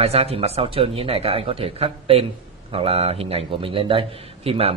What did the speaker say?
Ngoài ra thì mặt sau trơn như thế này các anh có thể khắc tên hoặc là hình ảnh của mình lên đây. Khi mà.